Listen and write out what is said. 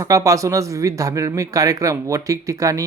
सकाळपासूनच विविध धार्मिक कार्यक्रम व ठिकठिकाणी.